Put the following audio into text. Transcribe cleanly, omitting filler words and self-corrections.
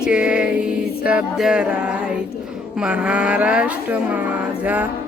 ही शब्द राहील महाराष्ट्र माझा.